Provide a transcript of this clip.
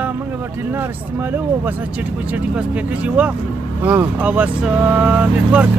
موږ به ټیلنار استعمالوو، بس چټي په چټي بس پیکج یې واخلو او بس نیټورک.